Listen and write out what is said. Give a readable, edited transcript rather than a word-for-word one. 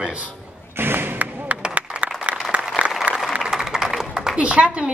Is. Ich hatte